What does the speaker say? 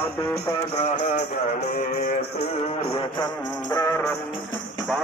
ದೀಪಗ್ರಹಗಳೇ ಸೂರ್ಯಚಂದ್ರರಂ.